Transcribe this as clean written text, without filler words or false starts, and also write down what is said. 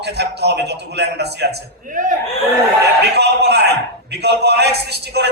থাকতে হবে, যতগুলো এম্বাসি আছে। বিকল্প নাই, বিকল্প অনেক সৃষ্টি করে।